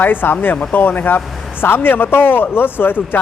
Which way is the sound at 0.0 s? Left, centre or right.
Left.